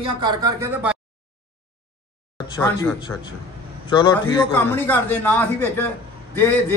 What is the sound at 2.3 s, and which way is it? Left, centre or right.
Speech, centre.